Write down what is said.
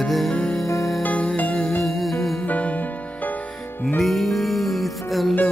Neath a